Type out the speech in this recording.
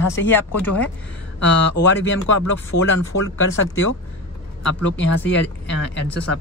यहाँ से ही आपको जो है ORVM को आप लोग फोल्ड अनफोल्ड कर सकते हो। आप लोग यहाँ से ही एडजस्ट।